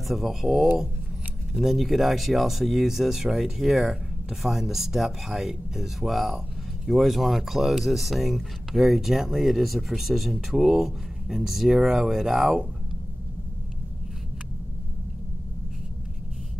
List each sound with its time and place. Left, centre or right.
0.1 s speech: centre